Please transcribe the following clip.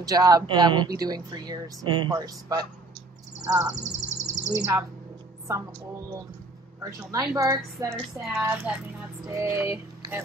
Job that we'll be doing for years, of course. But we have some old original ninebarks that are sad that may not stay.